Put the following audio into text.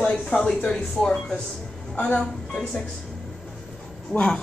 Like probably 34, because, oh no, 36. Wow.